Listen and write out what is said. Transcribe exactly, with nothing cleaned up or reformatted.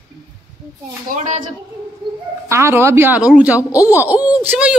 थोड़ा जब आ रहा अभी आ रहा, रुक जाओ। ओ ओ सिमा।